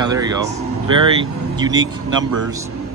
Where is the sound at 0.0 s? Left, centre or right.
Centre.